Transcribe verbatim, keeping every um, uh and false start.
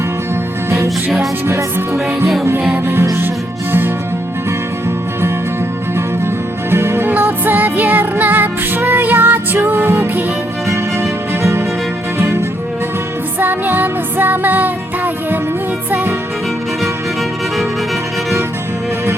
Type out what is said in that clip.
Tej przyjaźni, bez której nie umiemy już żyć. Noce wierne przyjaciółki, w zamian za me tajemnice.